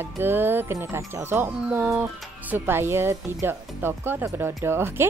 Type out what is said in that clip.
Jaga, kena kacau sokmo supaya tidak tokok dok dodok, okey.